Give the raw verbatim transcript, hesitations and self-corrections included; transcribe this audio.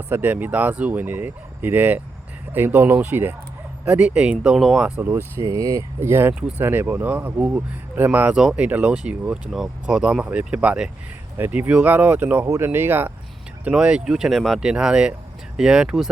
စပ်တဲ့မိသားစုဝင်တွေနေတဲ့အိမ်သုံးလုံးရှိတယ်အဲ့ဒီအိမ်သုံးလုံးอ่ะဆိုလို့ရှိရင်အရမ်းထူးဆန်းတယ်ပေါ့နော်အခုပထမဆုံးအိမ်တစ်လုံးရှိကိုကျွန်တော်ခေါ်သွားမှာပဲဖြစ်ပါတယ်အဲဒီ video ကတော့ကျွန်တော်ဟိုတနေ့ကကျွန်တော်ရဲ့ YouTube channel မှာတင်ထားတဲ့အရမ်းထူးဆ